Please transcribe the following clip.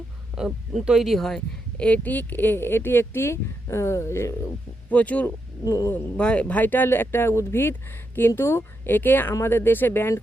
তৈরি হয়। এটি একটি প্রচুর ভাইটাল একটা উদ্ভিদ, কিন্তু একে আমাদের দেশে ব্যান্ড।